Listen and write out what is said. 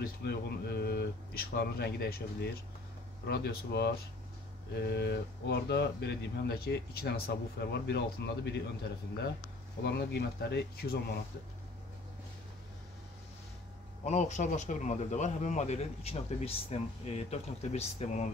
Ritminə uyğun işıqlarının rəngi dəyişə bilir. Radiosu var. Onlarda belə deyim, həm də ki 2 dənə subwoofer var. Biri altındadır, biri ön tərəfində. Onların da qiymətləri 210 manatdır. Ona oxşar başqa bir model də var. Həmin modelin 2.1 sistem, 4.1 sistem olan.